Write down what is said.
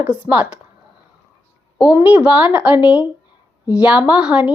અકસ્માત. ઓમની વાન અને યામાહાની.